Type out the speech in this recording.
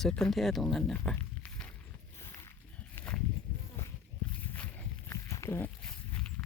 สุดกันแท้ตรงนั้นนะคะ ก็